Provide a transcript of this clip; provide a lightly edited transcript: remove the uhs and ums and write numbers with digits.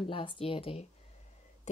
Last year they